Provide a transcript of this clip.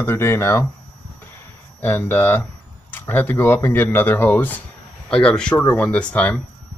Another day now, and I had to go up and get another hose. I got a shorter one this time.